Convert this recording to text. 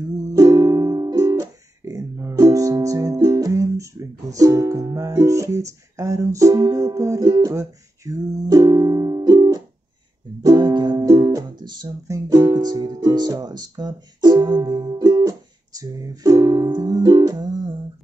You. In my rose-tinted dreams, wrinkled silk on my sheets, I don't see nobody but you. And boy, got me hooked onto something. Who could say that they saw us come? Tell me, do you feel the love?